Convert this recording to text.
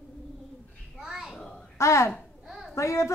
Why? Alright, put your